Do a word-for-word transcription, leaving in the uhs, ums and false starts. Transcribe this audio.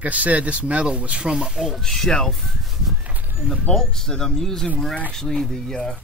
Like I said, this metal was from an old shelf, and the bolts that I'm using were actually the uh,